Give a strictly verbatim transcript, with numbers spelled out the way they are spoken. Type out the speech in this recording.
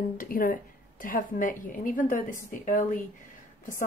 you know, to have met you. And even though this is the early, for some